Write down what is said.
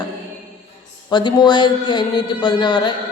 13,516.